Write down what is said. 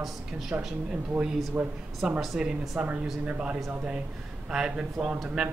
Construction employees where some are sitting and some are using their bodies all day. I had been flown to Memphis.